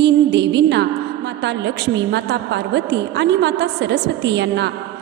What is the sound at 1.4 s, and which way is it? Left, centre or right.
A woman's voice, right.